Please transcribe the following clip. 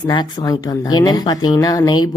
Snacks வாங்கிட்டு வந்தாங்க. என்னன்னு பார்த்தீங்கன்னா நெய்.